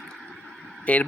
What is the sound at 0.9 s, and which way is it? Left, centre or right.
Speech, left.